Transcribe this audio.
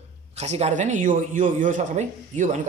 खासै गाह्रो छैन। यो छ सबै। यो भनेको।